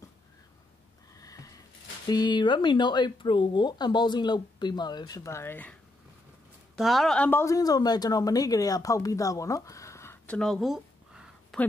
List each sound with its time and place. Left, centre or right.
1.1 s sniff: centre
2.0 s speech: centre
6.8 s a woman's voice: centre